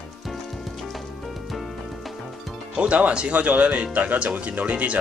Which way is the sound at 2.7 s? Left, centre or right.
Right.